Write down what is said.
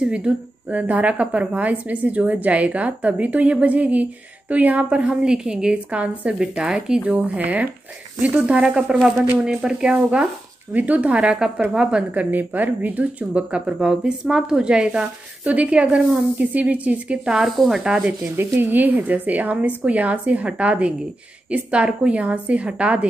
विद्युत धारा का प्रवाह इसमें से जो है जाएगा तभी तो ये बजेगी। तो यहाँ पर हम लिखेंगे इसका आंसर बेटा कि जो है विद्युत धारा का प्रवाह बंद होने पर क्या होगा, विद्युत धारा का प्रवाह बंद करने पर विद्युत चुंबक का प्रभाव भी समाप्त हो जाएगा। तो देखिए अगर हम किसी भी चीज़ के तार को हटा देते हैं, देखिए ये है, जैसे हम इसको यहाँ से हटा देंगे, इस तार को यहाँ से हटा देंगे।